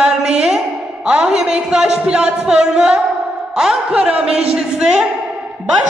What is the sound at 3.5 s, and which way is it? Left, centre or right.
Speech, centre.